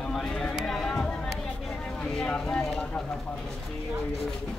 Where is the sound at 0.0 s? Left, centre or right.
Centre.